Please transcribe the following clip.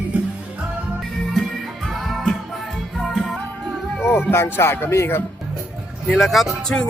โอ้ต่างชาติก็มีครับ นี่แหละครับชื่อ